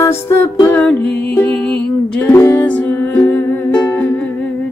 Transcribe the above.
The burning desert.